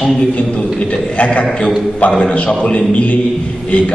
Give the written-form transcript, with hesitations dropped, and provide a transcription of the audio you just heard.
সঙ্গে কিন্তু এটা একা কেউ পারবে না, সকলে মিলে এই।